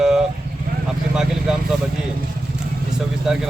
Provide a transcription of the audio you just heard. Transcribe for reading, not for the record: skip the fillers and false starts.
आपली मागील ग्रामसभा जी आहे, ती 26 तारखेला.